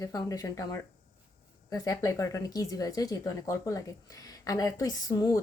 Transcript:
ফাউন্ডেশনটা আমার কাছে অ্যাপ্লাই করাটা অনেক ইজি হয়ে যায়, যেহেতু অনেক অল্প লাগে অ্যান্ড এত স্মুথ।